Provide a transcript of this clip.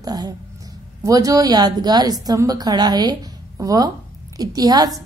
है। वो जो यादगार स्तंभ खड़ा है वह इतिहास।